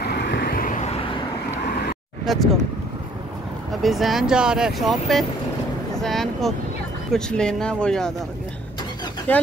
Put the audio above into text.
Let's go. अभी जैन जा रहा है शॉप पे, जैन को कुछ लेना है, वो याद आ गया। क्या?